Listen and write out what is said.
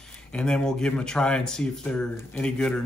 And then we'll give them a try and see if they're any good or